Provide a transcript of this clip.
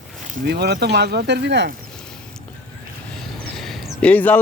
জীবনে তো মাছ ভাতের না। এই জাল।